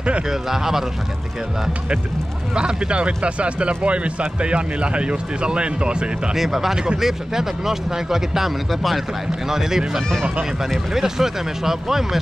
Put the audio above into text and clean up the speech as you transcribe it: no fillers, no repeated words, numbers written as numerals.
Kyllä, avaruusraketti, kyllä. Et vähän pitää yrittää säästellä voimissa, ettei Janni lähde justiinsa lentoon siitä. Niinpä, vähän niinku lipsa. Sieltä kun nostetaan, niin tuleekin tämmönen, tulee piledriveri. No niin, lipsahti. Niinpä. No mitäs suunnitelmissa on?